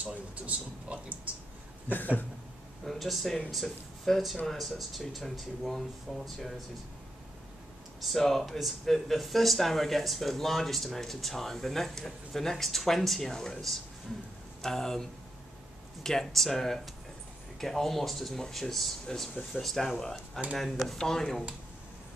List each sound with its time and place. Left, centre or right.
0.0 s speech: right
1.9 s a sound: left
2.8 s speech: centre
8.0 s speech: centre